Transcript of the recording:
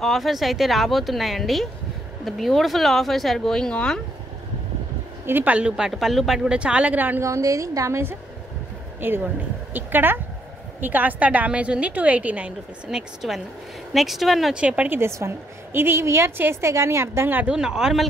Offers అయితే రాబోతున్నాయండి. The beautiful offers are going on. ఇది పళ్ళు పాటు, పళ్ళు పాటు కూడా చాలా గ్రాండ్గా ఉంది. ఇది డ్యామేజ్ ఇదిగోండి, ఇక్కడ ఈ కాస్త డ్యామేజ్ ఉంది. 289 rupees. Next one వచ్చేప్పటికి this one. ఇది వియర్ చేస్తే కానీ అర్థం కాదు, నార్మల్.